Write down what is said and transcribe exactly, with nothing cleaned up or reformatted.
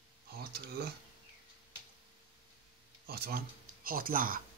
hat L. Ott van. hat lá.